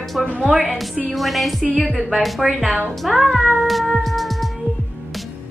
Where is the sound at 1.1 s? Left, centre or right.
Centre.